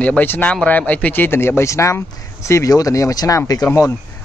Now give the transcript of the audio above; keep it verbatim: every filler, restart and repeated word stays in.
បីឆ្នាំ RAM H P G ធានាបីឆ្នាំ C P U ធានាមួយឆ្នាំពីក្រុមហ៊ុន។